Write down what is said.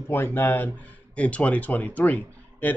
2.9 in 2023. It